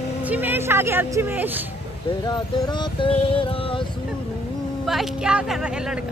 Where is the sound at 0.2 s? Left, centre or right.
Centre.